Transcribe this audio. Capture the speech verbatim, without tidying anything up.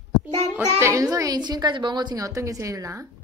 어때? 윤성이 지금까지 먹은 것 중에 어떤 게 제일 나아?